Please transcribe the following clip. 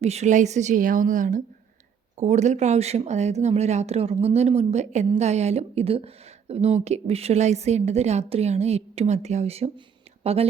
Visualise ചെയ്യാവുന്നതാണ്. കൂടുതൽ പ്രാവശ്യം, അതായത് നമ്മൾ രാത്രി ഉറങ്ങുന്നതിന് മുൻപ് എന്തായാലും ഇത് നോക്കി വിഷ്വലൈസ് ചെയ്യേണ്ടത് രാത്രിയാണ് ഏറ്റവും അത്യാവശ്യം. പകൽ.